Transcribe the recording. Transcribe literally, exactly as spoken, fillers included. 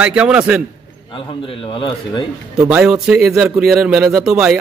ভাই কেমন আছেন? আলহামদুলিল্লাহ ভালো আছি ভাই। তো ভাই হচ্ছে এজার কুরিয়ারের ম্যানেজার। তো ভাই।